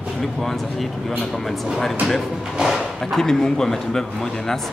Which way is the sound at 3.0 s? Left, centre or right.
Centre.